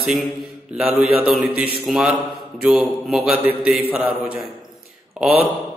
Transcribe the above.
सिंह, लालू यादव, नीतीश कुमार, जो मौका देखते ही फरार हो जाएं। और।